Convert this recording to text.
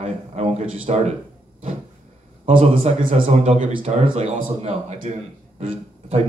I won't get you started. Also, the second says someone don't get me started, it's like, also, no, I didn't. If I